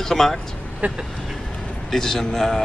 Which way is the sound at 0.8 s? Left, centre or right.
Right.